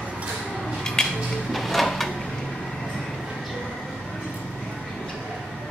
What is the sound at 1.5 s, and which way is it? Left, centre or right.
Drawer open or close, centre.